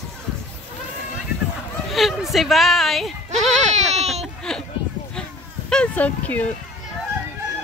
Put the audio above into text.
Say bye. Bye. So cute.